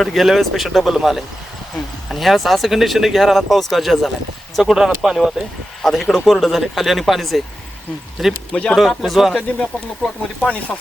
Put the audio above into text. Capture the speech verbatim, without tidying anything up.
गेल्या वेळेसपेक्षा डबल माल आहे. आणि ह्या असं कंडिशन आहे की ह्या रानात पाऊस का जास्त झालाय, चकुट रानात पाणी वाहत आहे. आता इकडं कोरडं झाले खाली आणि पाणीच आहे तरी पुढं म्हणजे आता आपल्या उजवा खालच्या निम्म्यापासून प्लॉटमध्ये पाणी.